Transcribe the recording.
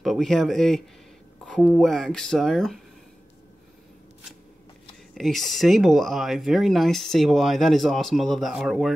But we have a Quagsire, a Sableye, very nice Sableye. That is awesome. I love that artwork.